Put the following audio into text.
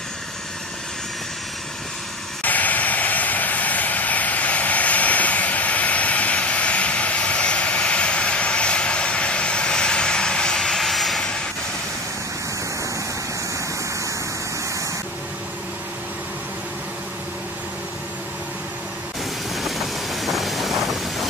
(no speech)